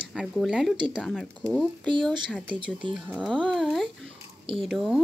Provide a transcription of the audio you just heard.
আর গোলা রুটি তো আমার খুব প্রিয়, সাথে যদি হয় এরম।